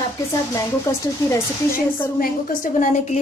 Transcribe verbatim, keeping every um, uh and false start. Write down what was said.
आपके साथ mango custard की रेसिपी शेयर करूँ। मैंगो कस्टर्ड बनाने के लिए।